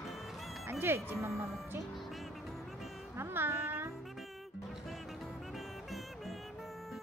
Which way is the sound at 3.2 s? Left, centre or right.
Right.